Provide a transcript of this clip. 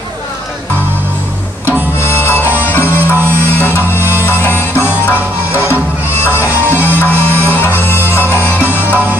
(no speech)